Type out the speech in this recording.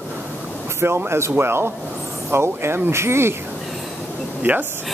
Film as well. OMG. Yes?